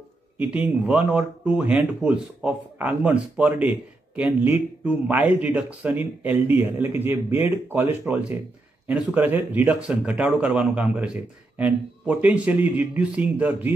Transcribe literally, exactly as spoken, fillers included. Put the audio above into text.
Eating one or two handfuls of almonds per day can lead to mild reduction in L D L, એટલે કે જે bed cholesterol છે એને શું કરે છે? રિડક્શન, ઘટાડો કરવાનું કામ કરે છે, and potentially reducing the risk.